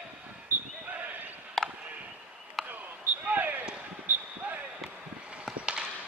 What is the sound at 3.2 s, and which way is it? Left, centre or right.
Basketball bounce, right.